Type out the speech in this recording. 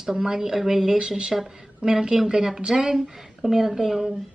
To money or relationship. Kung meron kayong ganap dyan, kung meron kayong